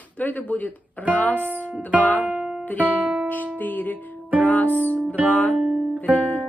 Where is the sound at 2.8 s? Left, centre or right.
Right.